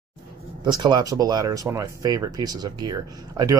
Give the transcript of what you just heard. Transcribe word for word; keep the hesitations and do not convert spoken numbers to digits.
This collapsible ladder is one of my favorite pieces of gear. I do